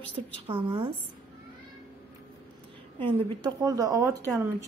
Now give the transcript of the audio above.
Yopishtirib chiqamiz. Endi bitta qo'lda olayotganim uchun.